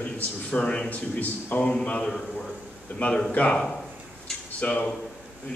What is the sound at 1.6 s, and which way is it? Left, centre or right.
A man's voice, centre.